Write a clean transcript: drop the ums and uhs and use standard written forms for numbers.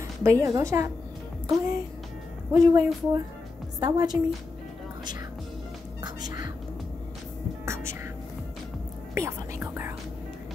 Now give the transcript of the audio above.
But yeah, go shop. Go ahead. What you waiting for? Stop watching me. Go shop. Go shop. Go shop. Be a flamingo girl.